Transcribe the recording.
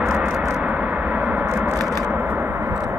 (no speech)